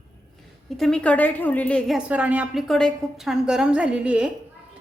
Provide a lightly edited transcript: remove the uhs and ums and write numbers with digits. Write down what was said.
इथे मी कढई ठेवलेली आहे गॅसवर आणि आपली कढई खूप छान गरम झालेली आहे.